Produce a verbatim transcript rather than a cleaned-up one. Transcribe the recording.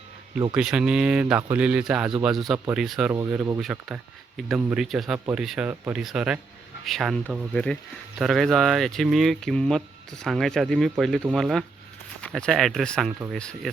लोकेशनही दाखवलेलीच आहे. आजूबाजूचा परिसर वगैरे बघू शकता, एकदम रिच असा परिसर परिसर आहे, शांत वगैरे. तर काही याची मी किंमत सांगायच्या आधी मी पहिले तुम्हाला याचा ॲड्रेस सांगतो गाईस.